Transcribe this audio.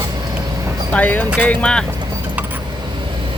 ใส่กางเกงมา